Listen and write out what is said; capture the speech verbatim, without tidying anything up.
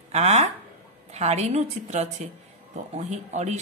આ થાળીનું ચિત્ર છે, તો અહીં અડી.